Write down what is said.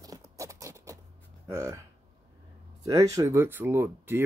It actually looks a little different.